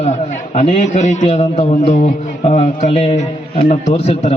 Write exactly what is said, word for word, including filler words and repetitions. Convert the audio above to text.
ಅನೇಕ ರೀತಿಯಾದಂಥ ಒಂದು ಆ, ಕಲೆಯನ್ನು ತೋರಿಸಿರ್ತಾರೆ.